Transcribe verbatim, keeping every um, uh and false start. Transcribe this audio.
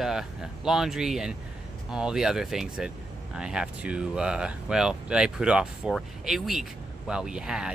Uh, laundry and all the other things that I have to, uh, well, that I put off for a week while we had.